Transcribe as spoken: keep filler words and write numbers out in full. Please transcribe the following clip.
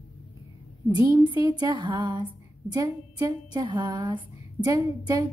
Gym से जहाज, ज ज जहाज, ज ज।